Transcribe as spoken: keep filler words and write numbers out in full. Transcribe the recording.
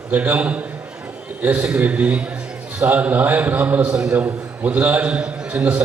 గడ్డం యశిక్ రెడ్డి, సా నాయ బ్రాహ్మణ సంఘం ముదిరాజ్ చిన్న.